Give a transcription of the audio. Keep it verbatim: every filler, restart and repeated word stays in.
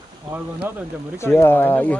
아이고, 나도 이제 머리카락이 자, 이.